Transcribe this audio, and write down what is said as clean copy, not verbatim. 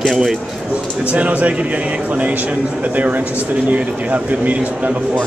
Can't wait. Did San Jose give you any inclination that they were interested in you? Did you have good meetings with them before?